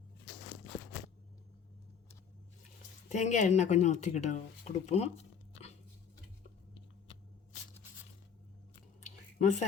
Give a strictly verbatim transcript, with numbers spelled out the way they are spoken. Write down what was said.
தேங்காய் எண்ணெய் கொஞ்சம் ஊற்றிக்கிட்டு கொடுப்போம். மசாலா.